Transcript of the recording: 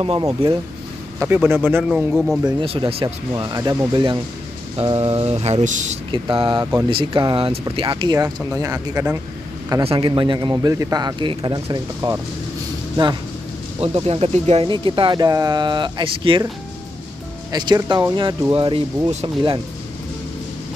Semua mobil, tapi benar-benar nunggu mobilnya sudah siap semua. Ada mobil yang harus kita kondisikan seperti Aki ya, contohnya Aki kadang karena saking banyaknya mobil kita Aki kadang sering tekor. Nah, untuk yang ketiga ini kita ada X-Gear. X-Gear tahunnya 2009.